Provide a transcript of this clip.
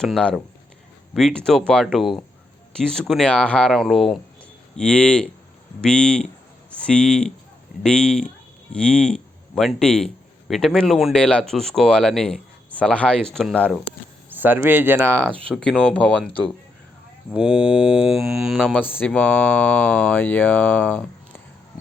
వీటితో పాటు తీసుకునే ఆహారంలో A, B, C, D, E వంటి విటమిన్లు ఉండేలా చూసుకోవాలని సలహా ఇస్తున్నారు. సర్వే జనా సుఖినో భవంతు. ఓం నమ శివాయ.